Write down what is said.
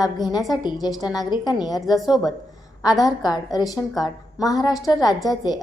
लाभ घेण्यासाठी ज्येष्ठ नागरिकांनी अर्जासोबत आधार card, ration card, Maharashtra राज्याचे.